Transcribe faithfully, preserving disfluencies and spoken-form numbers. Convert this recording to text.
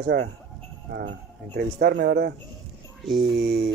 A, a entrevistarme, ¿verdad? Y